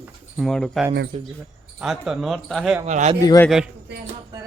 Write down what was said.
મોડું કાંઈ નથી ગયું. આ તો નોરતા હે અમારા આદિભાઈ કઈ.